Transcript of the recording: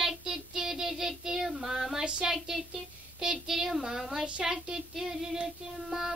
Do do do do do, mama shark do do do do, mama shark do do do do do, mama.